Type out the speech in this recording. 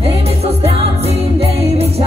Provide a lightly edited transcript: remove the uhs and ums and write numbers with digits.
Dej mi, co ztrácím, dej mi čas.